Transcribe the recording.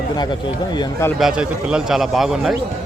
నాకు చూద్దాం. ఈ వెనకాల బ్యాచ్ అయితే పిల్లలు చాలా బాగున్నాయి.